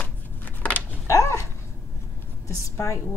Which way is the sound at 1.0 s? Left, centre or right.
Left.